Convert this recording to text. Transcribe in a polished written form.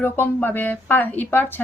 রকম ভাবে ই পারছে।